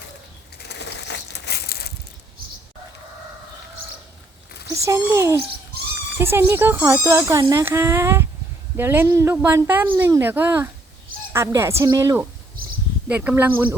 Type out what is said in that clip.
พี่แซนดี้ พี่แซนดี้ก็ขอตัวก่อนนะคะ เดี๋ยวเล่นลูกบอลแป๊บหนึ่งเดี๋ยวก็ อาบแดดใช่ไหมลูก แดดกำลังอุ่น